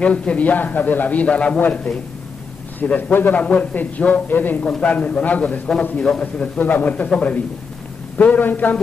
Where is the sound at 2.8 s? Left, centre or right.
Left.